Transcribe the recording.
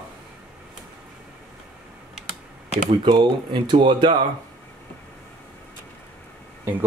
If we go into Oda and go